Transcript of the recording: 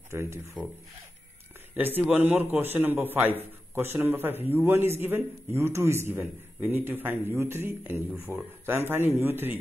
24. Let's see one more question number 5. Question number 5, U1 is given, U2 is given. We need to find U3 and U4. So I am finding U3.